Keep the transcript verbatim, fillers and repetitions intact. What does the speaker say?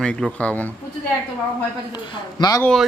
আমি এগুলো খাওয়াবো না। প্রচুর দেখ, তোর বাবা ভয় পাচ্ছে তোকে খাওয়াবো। না গো।